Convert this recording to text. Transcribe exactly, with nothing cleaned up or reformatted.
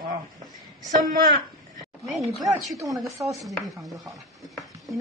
什么？没，你不要去动那个烧死的地方就好了。你。